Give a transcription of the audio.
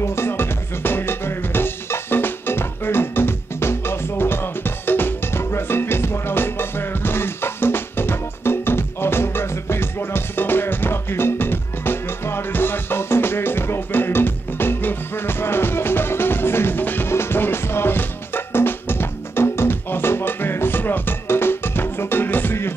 Doing something extra for you, baby. Hey, also, rest in peace going out to my man Lee. Also, rest in peace going out to my man Lucky. The party's like about 2 days ago, baby. Good friend of mine. T. Motorcycle. Also, my man Truck. So good to see you.